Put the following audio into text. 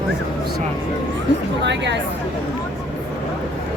Kolay gelsin.